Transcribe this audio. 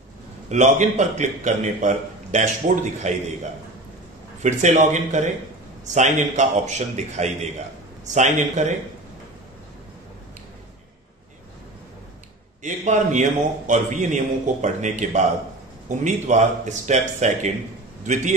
Login पर click करने पर डैशबोर्ड दिखाई देगा। फिर से लॉगिन करें, साइन इन का ऑप्शन दिखाई देगा। साइन इन करें। एक बार नियमों और विनियमों को पढ़ने के बाद उम्मीदवार स्टेप सेकंड द्वितीय।